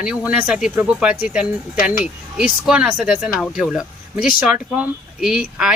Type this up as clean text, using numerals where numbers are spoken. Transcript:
जाणीव होण्यासाठी प्रभुपादजी त्यांनी इस्कॉन असं त्याचं नाव ठेवलं, म्हणजे short form EI.